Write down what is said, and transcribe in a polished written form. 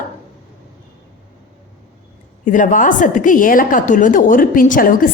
இதில் வாசத்துக்கு ஏலக்காய் தூள் வந்து ஒரு பிஞ்ச் அளவுக்கு.